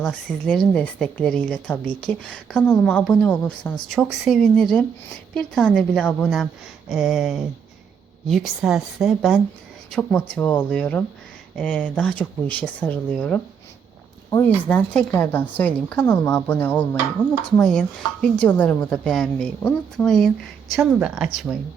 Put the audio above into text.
Sizlerin destekleriyle tabii ki. Kanalıma abone olursanız çok sevinirim. Bir tane bile abonem yükselse ben çok motive oluyorum. Daha çok bu işe sarılıyorum. O yüzden tekrardan söyleyeyim, kanalıma abone olmayı unutmayın. Videolarımı da beğenmeyi unutmayın. Çanı da açmayı